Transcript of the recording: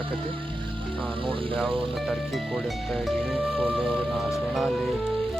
ಆಕತಿ. ನೋಡ್ರಿ, ಯಾವ ಒಂದು ಟರ್ಕಿ ಕೋಳಿ ಅಂತ, ಗಿಣಿ ಕೋಲು, ಸೋನಾಲಿ.